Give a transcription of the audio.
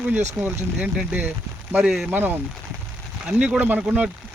చేసుకోవాల్సింది ఏంటంటే మరి మనం అన్నీ కూడా మనకున్న.